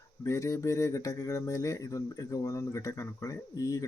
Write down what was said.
ಬೇರೆ ಬೇರೆ ಘಟಕಗಳ ಮೇಲೆ ಇದೊಂದು, ಈಗ ಒಂದೊಂದು ಘಟಕ ಅಂದ್ಕೊಳ್ಳಿ. ಈ.